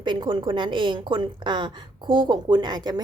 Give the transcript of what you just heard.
เป็นคนคนนั้นเอง คน คู่ของคุณอาจจะไม่